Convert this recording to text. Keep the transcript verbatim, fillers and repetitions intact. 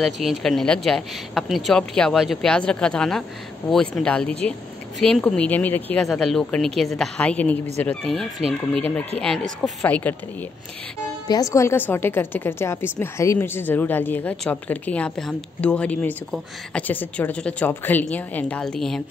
Change करने लग जाए, अपने चॉप्ड किया हुआ जो प्याज रखा था ना वो इसमें डाल दीजिए। फ्लेम को मीडियम ही रखिएगा, ज़्यादा लो करने की या ज़्यादा हाई करने की भी ज़रूरत नहीं है। फ्लेम को मीडियम रखिए एंड इसको फ्राई करते रहिए। प्याज को हल्का सौटे करते करते आप इसमें हरी मिर्च ज़रूर डालिएगा चॉप्ड करके। यहाँ पे हम दो हरी मिर्च को अच्छे से छोटा छोटा चॉप कर लिए हैं एंड डाल दिए हैं।